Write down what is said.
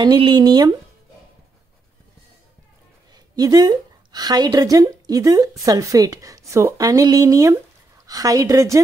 அனிலீனியம், இது ஹைட்ரஜன், இது sulphate. So anilinium hydrogen.